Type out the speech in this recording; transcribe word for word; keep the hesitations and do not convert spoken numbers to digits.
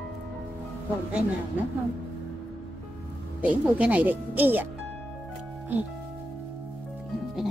Còn cây nào nữa không? Tiễn thôi cái này đi. Ý dạ.